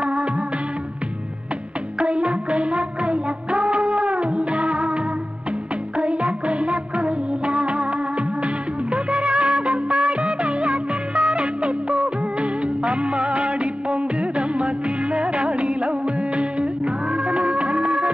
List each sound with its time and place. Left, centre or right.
0.0 s music: right
2.0 s music: right
8.9 s music of bollywood: right